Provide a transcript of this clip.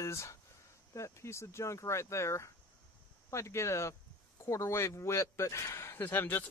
Is that piece of junk right there. I'd like to get a quarter wave whip, but just haven't just.